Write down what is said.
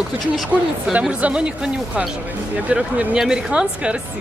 Ты что, не школьница? Потому что за мной никто не ухаживает. Я, во-первых, не американская, а российская.